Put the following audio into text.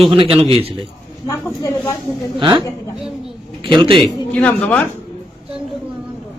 ওখানে কেন গিয়েছিলে? হ্যাঁ, খেলতে। কি নাম তোমার? চন্দ্রকুমার মণ্ডল।